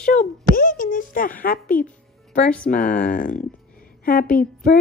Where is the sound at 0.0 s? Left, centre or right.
Left.